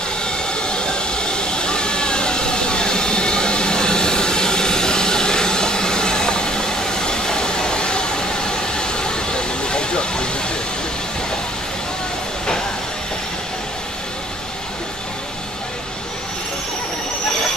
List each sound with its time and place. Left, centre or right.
0.2 s train: left